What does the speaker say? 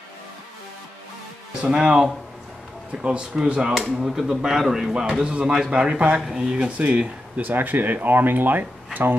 So now, take all the screws out and look at the battery. Wow, this is a nice battery pack, and you can see there's actually a arming light telling